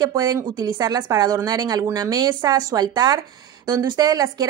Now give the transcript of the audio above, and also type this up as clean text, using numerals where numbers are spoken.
Que pueden utilizarlas para adornar en alguna mesa, su altar, donde ustedes las quieran.